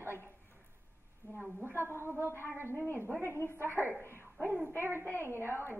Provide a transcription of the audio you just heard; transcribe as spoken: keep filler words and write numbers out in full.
Like, you know, look up all of Will Packard's movies. Where did he start? What is his favorite thing, you know? And